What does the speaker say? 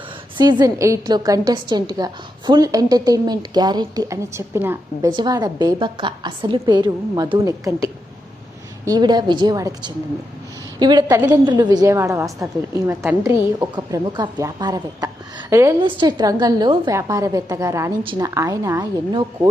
Season 8లో కంటెస్టెంట్గా full entertainment guarantee అని చెప్పిన బెజవాడ బేబక్క అసలు పేరు మధు నెక్కంటి. ఈవిడ విజయవాడకి చెందింది. ఈవిడ తల్లిదండ్రులు విజయవాడ వాస్తవ్యులు. ఈమె తండ్రి ఒక ప్రముఖ వ్యాపారవేత్త. రియల్ ఎస్టేట్ రంగంలో వ్యాపారవేత్తగా రాణించిన ఆయన ఎన్నో